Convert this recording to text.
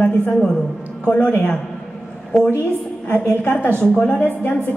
Bat izango du, kolorea. Horiz, elkartasun kolorez jantziko.